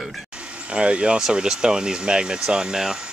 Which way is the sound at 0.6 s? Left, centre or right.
Right.